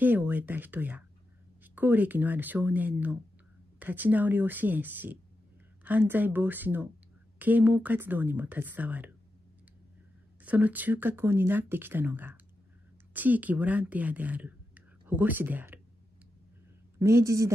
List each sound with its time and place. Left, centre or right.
0.0 s speech: centre
10.4 s speech: centre
17.0 s speech: centre